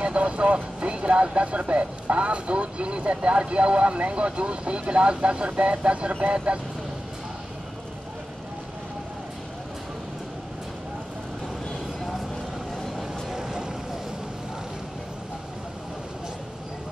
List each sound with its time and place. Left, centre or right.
0.2 s speech: right
13.3 s boat: centre